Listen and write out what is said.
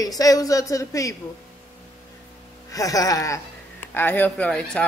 Say what's up to the people. I help feel like talking.